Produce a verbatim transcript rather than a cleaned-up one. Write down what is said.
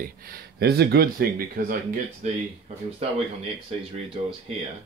This is a good thing because I can get to the, I can start working on the X C's rear doors here.